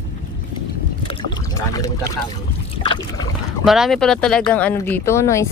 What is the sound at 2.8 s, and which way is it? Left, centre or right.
Trickle, left.